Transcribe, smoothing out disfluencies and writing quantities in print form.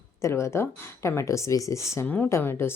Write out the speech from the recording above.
తర్వాత tomatoes వేసేసాము. Tomatoes.